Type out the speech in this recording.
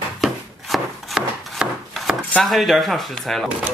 咱还有点啥食材了？